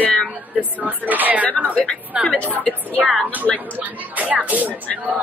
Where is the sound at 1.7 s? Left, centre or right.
Centre.